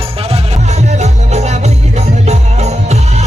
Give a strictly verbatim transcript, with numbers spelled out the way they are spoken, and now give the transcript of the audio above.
बाबा.